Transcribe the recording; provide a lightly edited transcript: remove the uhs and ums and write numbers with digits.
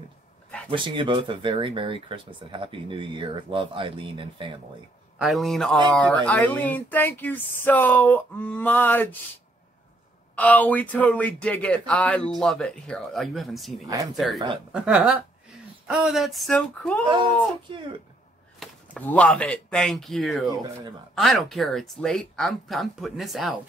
Wishing you both a very Merry Christmas and Happy New Year. Love, Eileen and family. Eileen R. Thank you, Eileen. Eileen, thank you so much. Oh, we totally dig it. I love it. Here, oh, you haven't seen it yet. I haven't seen it. Oh, that's so cool. Oh, that's so cute. Love it. Thank you. Thank you very much. I don't care. It's late. I'm putting this out.